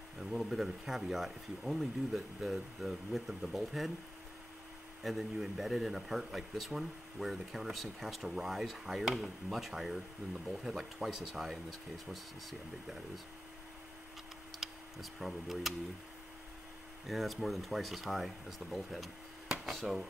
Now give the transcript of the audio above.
A little bit of a caveat, if you only do the width of the bolt head, and then you embed it in a part like this one, where the countersink has to rise higher, much higher than the bolt head, like twice as high in this case. Let's see how big that is. That's probably, yeah, that's more than twice as high as the bolt head. So